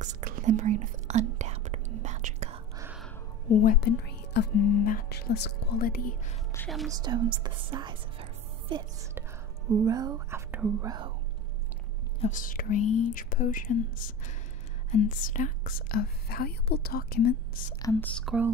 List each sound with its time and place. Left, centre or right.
0.0 s whispering: right
3.4 s speech: left
6.9 s speech: right
12.2 s speech: left